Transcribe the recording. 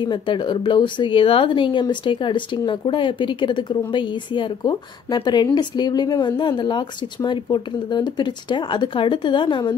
Method. ஒரு blouse ஏதாவது நீங்கள் மிஸ்டேக்காக அடிச்சிட்டிங்கன்னா கூட பிரிக்கிறதுக்கு ரொம்ப ஈஸியாக இருக்கும். நான் இப்போ ரெண்டு ஸ்லீவ்லேயுமே வந்து அந்த லாக் ஸ்டிச் மாதிரி போட்டிருந்ததை வந்து பிரிச்சுட்டேன். அதுக்கு அடுத்து தான் நான் வந்து